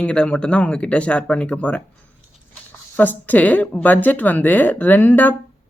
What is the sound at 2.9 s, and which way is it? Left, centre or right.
Speech, left.